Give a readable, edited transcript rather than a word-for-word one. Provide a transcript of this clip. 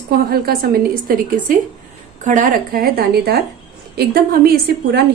इसको हल्का सा मैंने इस तरीके से खड़ा रखा है, दानेदार। एकदम हमें इसे पूरा।